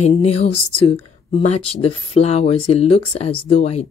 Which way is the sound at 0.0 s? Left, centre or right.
Left.